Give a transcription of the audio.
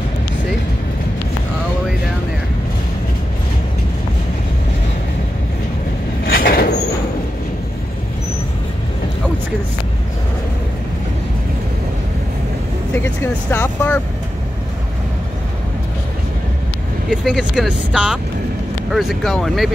See? All the way down there. Oh, it's gonna... Think it's gonna stop, Barb? You think it's gonna stop? Or is it going? Maybe.